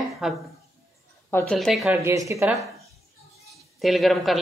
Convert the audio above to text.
अब चलते हैं गैस की तरफ, तेल गरम कर।